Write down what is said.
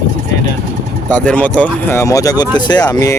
তাদের মতো মজা করতেছে। আমি।